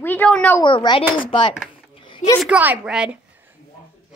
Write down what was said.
We don't know where Red is, but describe Red.